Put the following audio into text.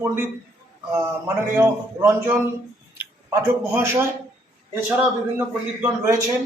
পণ্ডিত মাননীয় রঞ্জন পাঠক মহাশয়, এছাড়াও বিভিন্ন পণ্ডিতগণ রয়েছেন।